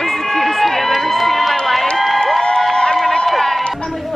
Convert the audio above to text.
This is the cutest thing I've ever seen in my life. I'm going to cry.